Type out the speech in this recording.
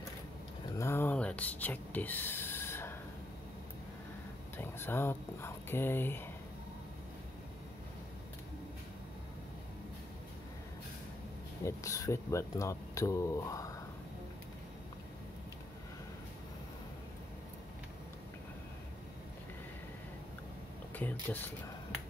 And now let's check this things out. Okay, it's fit but not too. Okay, just.